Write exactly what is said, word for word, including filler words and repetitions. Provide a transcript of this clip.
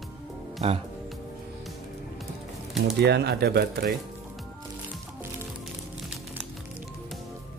Nah, kemudian ada baterai.